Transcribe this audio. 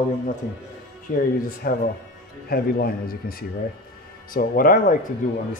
Nothing. Here you just have a heavy line, as you can see, right? So what I like to do on this